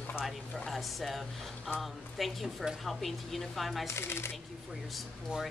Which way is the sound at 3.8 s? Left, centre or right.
Left.